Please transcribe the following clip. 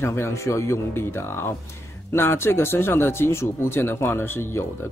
常非常需要用力的啊。那这个身上的金属部件的话呢是有的。